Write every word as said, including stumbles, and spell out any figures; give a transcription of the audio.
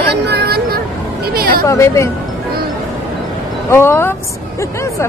One more, one more. Baby, Ay po, baby. Mm. Oops.